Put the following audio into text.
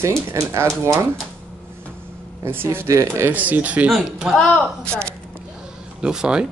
Thing and add one and see if it fit. No, what? Oh, sorry. No 5.